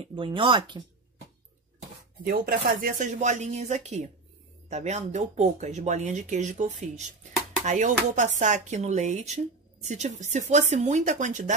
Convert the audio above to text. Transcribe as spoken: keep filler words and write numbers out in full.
Do nhoque, deu pra fazer essas bolinhas aqui, tá vendo? Deu poucas bolinhas de queijo que eu fiz. Aí eu vou passar aqui no leite. Se, se fosse muita quantidade,